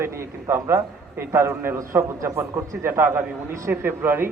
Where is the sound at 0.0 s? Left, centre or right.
Right.